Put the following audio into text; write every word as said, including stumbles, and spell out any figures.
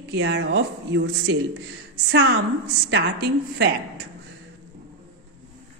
Care of yourself. Some starting fact.